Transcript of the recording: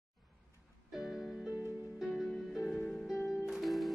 (no speech)